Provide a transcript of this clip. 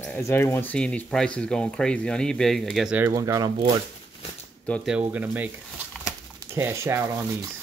As everyone's seeing these prices going crazy on eBay, I guess everyone got on board, thought they were going to make cash out on these.